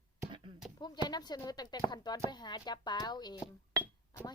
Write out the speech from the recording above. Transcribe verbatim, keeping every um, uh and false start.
ภูมิใจนำเสนอตั้งแต่ขั้นตอนไปหาจับปลาเอาเองเอามา